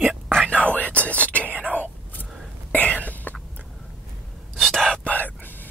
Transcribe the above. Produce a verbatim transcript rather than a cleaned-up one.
Yeah, I know it's his channel and stuff, but.